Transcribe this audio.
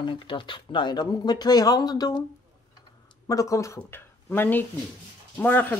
Ik dat, nou ja, dat moet ik met twee handen doen. Maar dat komt goed. Maar niet nu. Morgen.